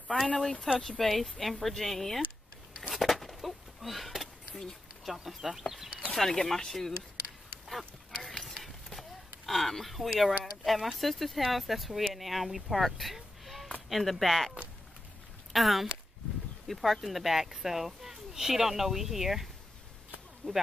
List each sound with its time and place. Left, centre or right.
0.7 s speech: centre
2.9 s a sound: centre
5.0 s speech: centre
6.1 s speech: centre
7.6 s a sound: centre
9.5 s speech: centre
15.5 s speech: centre
20.4 s speech: left